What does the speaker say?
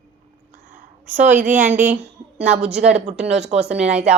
So ఇది అండి నా బుజ్జిగాడి పుట్టినరోజు కోసం నేనైతే.